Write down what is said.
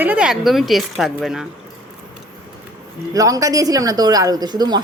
দিলে তো একদমই টেস্ট থাকবে না। লঙ্কা দিয়েছিলাম না তোর আলুতে, শুধু।